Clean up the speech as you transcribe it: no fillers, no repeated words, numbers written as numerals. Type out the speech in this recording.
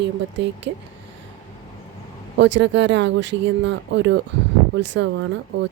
കഴിയുമ്പോഴത്തേക്ക് ഓച്ചിറക്കാർ ആഘോഷിക്കുന്ന ഒരു ഉത്സവമാണ്.